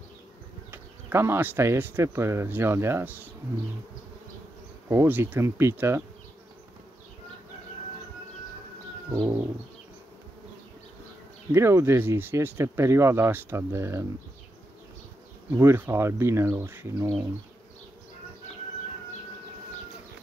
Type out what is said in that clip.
Cam asta este pe ziua de azi. O zi tâmpită. Greu de zis, este perioada asta de vârf a albinelor și nu.